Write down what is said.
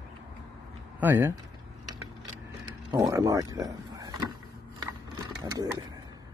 Oh, yeah. Oh, I like that. I do.